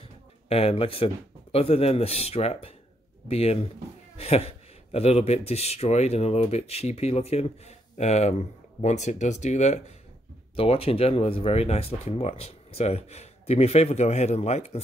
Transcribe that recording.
And like I said, other than the strap being a little bit destroyed and a little bit cheapy looking, once it does do that, the watch in general is a very nice looking watch. So do me a favor, go ahead and like and